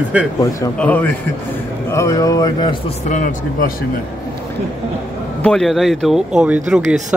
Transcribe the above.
Ide, ali ovaj nešto stranački baš i ne. Bolje da idu ovi drugi.